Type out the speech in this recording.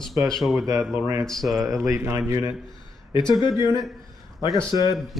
Special with that Lowrance Elite 9 unit. It's a good unit. Like I said,